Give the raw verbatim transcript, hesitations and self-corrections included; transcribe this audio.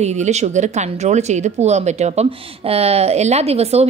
രീതിയിൽ sugar control ചെയ്ത് പോകാൻ പറ്റും. അപ്പം എല്ലാ ദിവസവും.